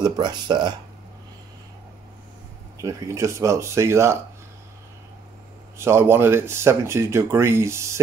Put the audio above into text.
The breast there. So if you can just about see that. So I wanted it 70 degrees C.